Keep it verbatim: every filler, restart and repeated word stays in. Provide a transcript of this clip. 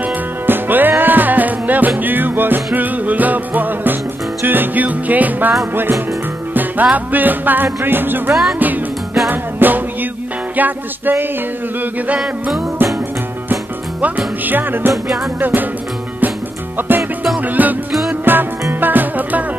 Well, I never knew what true love was till you came my way. I built my dreams around you. Now I know you got to stay. Look at that moon, what shining up yonder. Oh, baby, don't it look good? Ba, ba, ba.